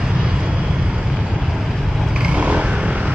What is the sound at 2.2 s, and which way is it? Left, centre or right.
Vehicle, right.